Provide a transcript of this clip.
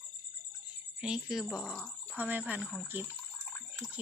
อันนี้คือบ่อพ่อแม่พันธุ์ของกิฟที่กิฟ